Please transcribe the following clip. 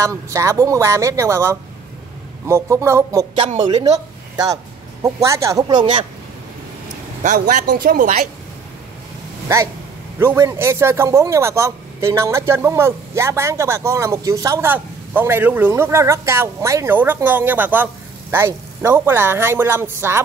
Xả 43 m nha bà con. Một phút nó hút 110 lít nước. Trời, hút quá trời hút luôn nha. Rồi qua con số 17. Đây, Rubin EC04 nha bà con. Thì nòng nó trên 40, giá bán cho bà con là 1,6 triệu thôi. Con này lưu lượng nước nó rất cao, máy nổ rất ngon nha bà con. Đây, nó hút là 25 xả.